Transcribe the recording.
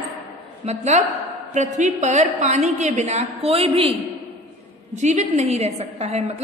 मतलब पृथ्वी पर पानी के बिना कोई भी जीवित नहीं रह सकता है।